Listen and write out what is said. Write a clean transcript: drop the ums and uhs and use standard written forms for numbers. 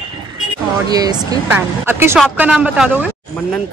और ये इसकी पैंट। आपकी शॉप का नाम बता दोगे? मन्नन।